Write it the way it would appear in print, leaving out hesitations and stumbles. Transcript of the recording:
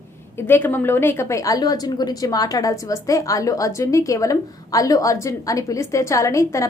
ఇదే క్రమంలోనే ఇకపై అల్లు అర్జున్ గురించి మాట్లాడాల్సి వస్తే అల్లు అర్జున్ ని కేవలం అల్లు అర్జున్ అని పిలిస్తే చాలని తన